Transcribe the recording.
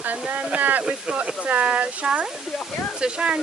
And then we've got Sharon. So Sharon